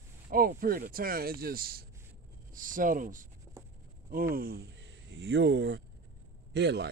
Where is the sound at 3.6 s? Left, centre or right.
Centre.